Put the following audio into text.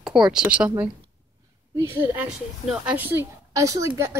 Quartz or something. We should actually, no, actually, I should like get.